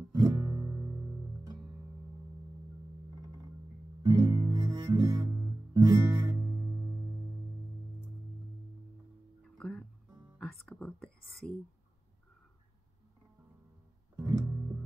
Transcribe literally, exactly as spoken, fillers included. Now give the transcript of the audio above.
I'm gonna ask about the S C.